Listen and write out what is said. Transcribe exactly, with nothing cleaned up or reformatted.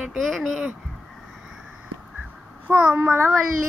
கேட்டேனே. Komalavalli.